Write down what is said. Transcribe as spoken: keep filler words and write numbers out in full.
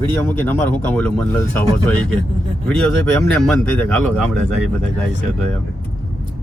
Video મૂકીને અમારે શું કામ ઓલું મન લલસાવો છો એ કે વિડીયો જોઈ પછી અમને એમ મન થઈ જાય કે હાલો ગામડે જાય, બધા જાય છે તો એમ.